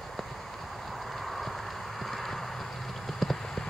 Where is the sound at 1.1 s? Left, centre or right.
Centre.